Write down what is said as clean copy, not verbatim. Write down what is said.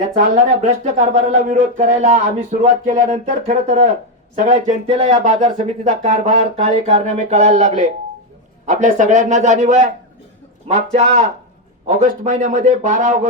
या चालणाऱ्या भ्रष्ट कारभाराला विरोध करायला आम्ही सुरुवात केल्यानंतर खरं तर सगळ्या जनतेला या बाजार समितीचा कारभार, काळे कारनामे कळायला लागले. आपल्या सगळ्यांना जाणीव आहे, मागच्या ऑगस्ट महिन्यामध्ये 12 ऑगस्ट.